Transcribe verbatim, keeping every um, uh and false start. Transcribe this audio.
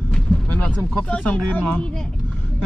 Wenn was im Kopf ist, dann reden wir.